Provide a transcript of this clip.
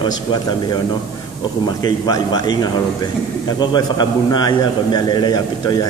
O squata me ono o ku makei vai vai inga holope. Ka ko koe whakamuna ia ko mea lele a pito ia.